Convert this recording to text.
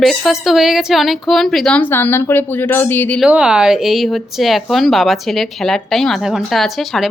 Breakfast তো হয়ে গেছে অনেকক্ষণ, প্রীতম স্নান দান করে পুজোটাও দিয়ে দিল। আর এই হচ্ছে এখন বাবা ছেলের খেলার টাইম, আধা ঘন্টা আছে, সাড়ে।